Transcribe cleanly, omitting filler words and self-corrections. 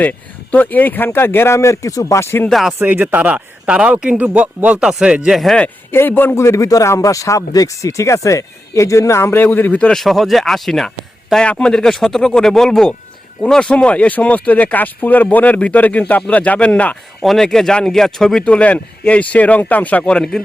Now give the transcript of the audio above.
তো এইখানকার গ্রামের কিছু বাসিন্দা আছে, এই যে তারাও কিন্তু বলতাছে যে হ্যাঁ, এই বনগুলির ভিতরে আমরা সাপ দেখছি, ঠিক আছে, এই জন্য আমরা এগুলির ভিতরে সহজে আসি না। তাই আপনাদেরকে সতর্ক করে বলবো, কোনো সময় এই সমস্ত যে কাশফুলের বনের ভিতরে কিন্তু আপনারা যাবেন না। অনেকে যান গিয়া ছবি তোলেন, এই সে রং তামসা করেন, কিন্তু।